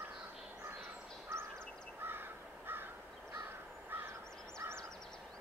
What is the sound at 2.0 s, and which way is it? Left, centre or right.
Crow, right.